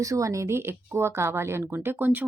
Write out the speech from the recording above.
పులుసు అనేది ఎక్కువ కావాలి అనుకుంటే కొంచెం.